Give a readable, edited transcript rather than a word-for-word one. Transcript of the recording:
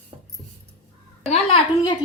बघा, लाटून घेतलं.